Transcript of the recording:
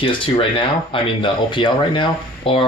PS2 right now, I mean the OPL right now, or